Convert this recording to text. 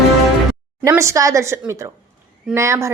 નમસ્કાર દર્શક મિત્રો, નયા ભારત.